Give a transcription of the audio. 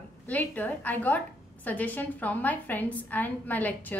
Later, I got suggestion from my friends and my lecturer.